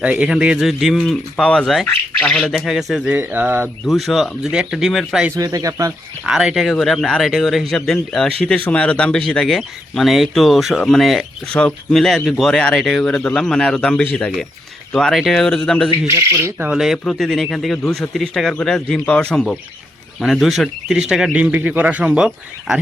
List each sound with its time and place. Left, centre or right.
0.0 s speech: centre
2.1 s speech: centre
2.6 s speech: centre
3.1 s speech: right
3.8 s speech: centre
4.9 s speech: centre
5.4 s speech: right
6.2 s speech: centre
9.6 s speech: centre
11.5 s speech: centre
16.1 s speech: right
16.6 s speech: centre
17.0 s speech: centre